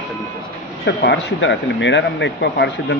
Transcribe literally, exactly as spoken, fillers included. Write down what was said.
తెలియజేస్తాను. సార్, పారిశుద్ధ అసలు మేడారంలో ఎక్కువ పారిశుద్ధం.